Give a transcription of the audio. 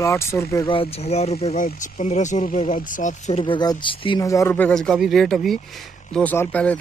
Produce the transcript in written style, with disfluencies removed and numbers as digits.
800 रुपये गज, 1000 रुपये गज, 1500 रुपये गज, 700 रुपये गज, 3000 रुपये गज का भी रेट अभी 2 साल पहले।